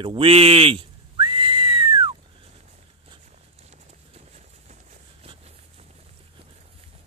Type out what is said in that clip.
Get away.